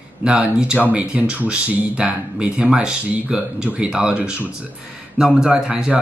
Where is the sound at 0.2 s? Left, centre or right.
Centre.